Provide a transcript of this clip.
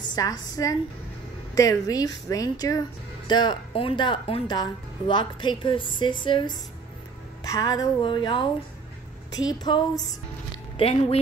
Assassin, the Reef Ranger, the Onda Onda, Rock Paper Scissors, Paddle Royale, T-Pose. Then we